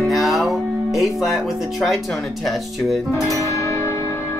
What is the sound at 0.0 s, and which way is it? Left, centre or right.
Music, centre.